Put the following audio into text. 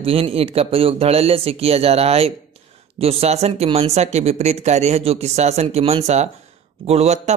विहीन ईंट का प्रयोग धड़ल्ले से किया जा रहा है, जो शासन की मंशा के विपरीत कार्य है, जो कि शासन की मंशा गुणवत्ता।